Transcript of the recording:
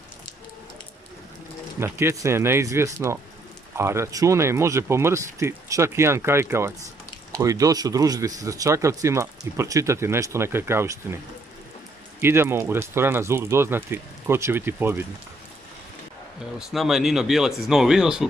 Natjecanje je neizvjesno, a račune im može pomrsiti čak i jedan kajkavac koji je došao družiti se sa čakavcima i pročitati nešto na kajkavštini. Idemo u restoran Azur doznati tko će biti pobjednik. Evo, s nama je Nino Bijelac iz Novog Vinodolskog.